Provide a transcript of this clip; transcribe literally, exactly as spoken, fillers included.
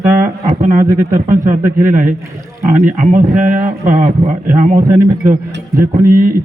आता आपण आज एक तर्पण श्राद्ध केलेलं आहे आणि अमावस्या या ह्या अमावस्यानिमित्त जे कोणी.